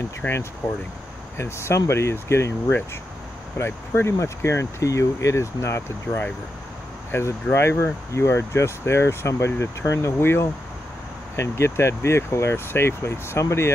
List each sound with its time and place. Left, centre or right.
0.2 s speech: centre
1.4 s speech: left